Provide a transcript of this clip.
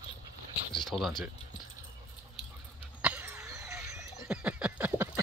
Just hold on to it.